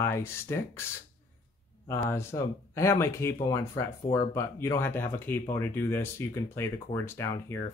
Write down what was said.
Styx. So I have my capo on fret 4, but you don't have to have a capo to do this. You can play the chords down here.